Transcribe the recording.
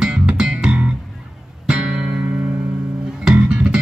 (no speech)